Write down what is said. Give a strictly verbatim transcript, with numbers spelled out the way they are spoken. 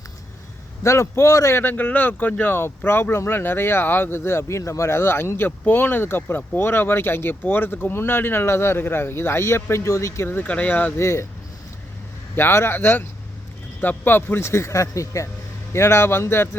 இருந்தாலும் போகிற இடங்கள்ல கொஞ்சம் ப்ராப்ளம்லாம் நிறையா ஆகுது அப்படின்ற மாதிரி. அதாவது அங்கே போனதுக்கப்புறம், போகிற வரைக்கும், அங்கே போகிறதுக்கு முன்னாடி நல்லா தான் இருக்கிறாங்க. இது ஐயப்பன் ஜோதிக்கிறது கிடையாது. யாரும் அதை தப்பாக புரிஞ்சுக்காதீங்க. என்னடா வந்த இடத்துல.